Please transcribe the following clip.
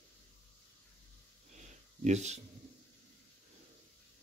Yes.